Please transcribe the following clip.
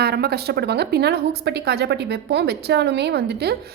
ரொம்ப கஷ்டப்படுவாங்க. பின்னால் ஹூக்ஸ் பட்டி காஜாப்பட்டி வைப்போம், வச்சாலுமே வந்துட்டு